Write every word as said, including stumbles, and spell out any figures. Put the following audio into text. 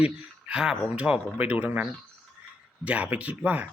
ถ้าผมชอบผมไปดูทั้งนั้น อย่าไปคิดว่า